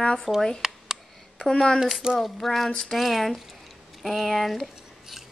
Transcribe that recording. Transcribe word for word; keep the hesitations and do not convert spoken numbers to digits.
Malfoy. Put him on this little brown stand, and.